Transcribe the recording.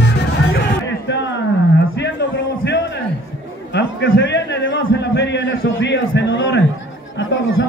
Está haciendo promociones a lo que se viene además en la feria en estos días en honor a todos los.